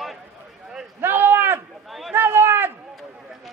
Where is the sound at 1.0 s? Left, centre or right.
Right.